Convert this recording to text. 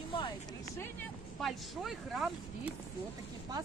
Принимает решение большой храм здесь все-таки построить.